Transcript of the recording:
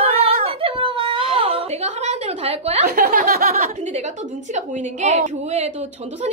언니한테 물어봐요. 내가 하라는 대로 다 할 거야? 근데 내가 또 눈치가 보이는 게 교회에도 전도사님.